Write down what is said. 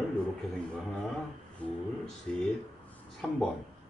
이렇게 된 거 하나, 둘, 셋, 3번.